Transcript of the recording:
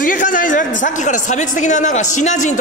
げかないじゃなくて、さっきから差別的ななんかシナ人と。